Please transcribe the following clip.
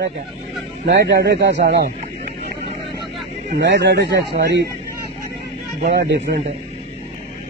Night rider का साड़ा, night rider Chakswari बड़ा डिफरेंट है।